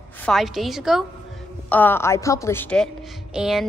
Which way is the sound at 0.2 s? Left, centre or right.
Centre.